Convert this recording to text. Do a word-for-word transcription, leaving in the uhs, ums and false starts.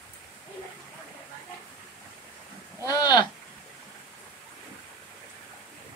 Ah.